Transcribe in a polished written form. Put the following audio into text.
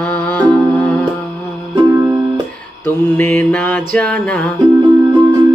तुमने ना जाना।